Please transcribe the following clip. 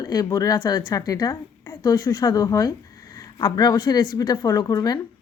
এই বড়ির আচারের চাটনিটা এত সুস্বাদু হয়, আপনারা অবশ্যই রেসিপিটা ফলো করবেন।